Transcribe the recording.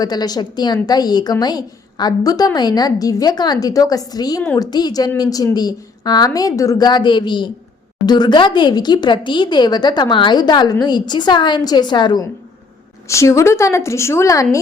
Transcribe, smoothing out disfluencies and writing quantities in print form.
దేవతల శక్తి అంతా ఏకమై అద్భుతమైన దివ్యకాంతితో ఒక స్త్రీమూర్తి జన్మించింది. ఆమె దుర్గాదేవి. దుర్గాదేవికి ప్రతి దేవత తమ ఆయుధాలను ఇచ్చి సహాయం చేశారు. శివుడు తన త్రిశూలాన్ని